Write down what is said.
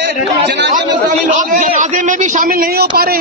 जनाजे में भी शामिल नहीं हो पा रहे।